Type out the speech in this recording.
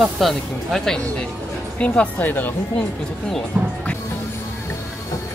파스타 느낌 살짝 있는데 크림 파스타에다가 홍콩 느낌 섞은 것 같아요.